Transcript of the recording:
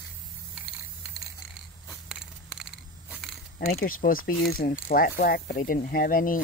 I think you're supposed to be using flat black, but I didn't have any,